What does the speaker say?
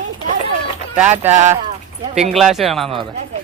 ടാറ്റാ. തിങ്കളാഴ്ച കാണാന്ന് പറ.